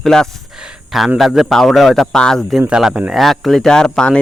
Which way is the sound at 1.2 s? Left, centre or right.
Centre.